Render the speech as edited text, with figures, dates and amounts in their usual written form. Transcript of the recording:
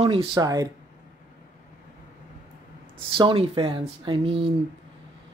Sony side, Sony fans, I mean,